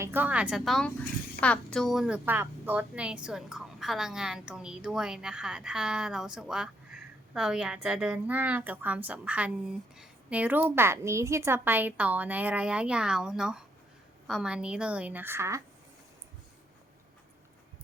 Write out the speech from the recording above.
ก็อาจจะต้องปรับจูนหรือปรับลดในส่วนของพลังงานตรงนี้ด้วยนะคะ ถ้าเรารู้สึกว่า เราอยากจะเดินหน้ากับความสัมพันธ์ในรูปแบบนี้ที่จะไปต่อในระยะยาวเนาะ ประมาณนี้เลยนะคะ